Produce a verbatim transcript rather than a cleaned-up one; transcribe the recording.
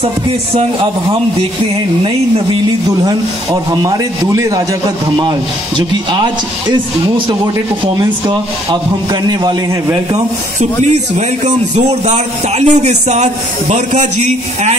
सबके संग अब हम देखते हैं नई नवीली दुल्हन और हमारे दूल्हे राजा का धमाल, जो कि आज इस most awarded performance का अब हम करने वाले हैं welcome. So please welcome जोरदार तालियों के साथ बरखा जी एंड।